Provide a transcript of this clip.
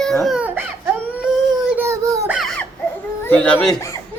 হ্যাঁ? তুই যাবি?